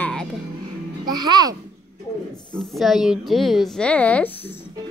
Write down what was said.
The head. So you do this.